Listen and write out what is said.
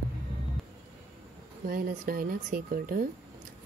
Minus 9x equal to.